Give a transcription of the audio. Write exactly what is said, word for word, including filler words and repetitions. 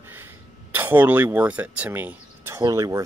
Totally worth it to me. Totally worth